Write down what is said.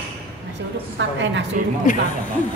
Nasi uduk 4, nasi uduk 4.